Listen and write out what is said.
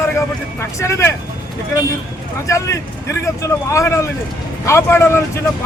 కాబట్టి తక్షణమే ఇక్కడ మీరు ప్రజల్ని తిరిగి వస్తున్న వాహనాలని కాపాడాలని చిన్న.